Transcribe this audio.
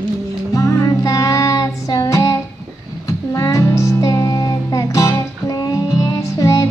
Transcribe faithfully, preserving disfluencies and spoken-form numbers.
Ég man það svo vel, manstu það hvernig ég sveif.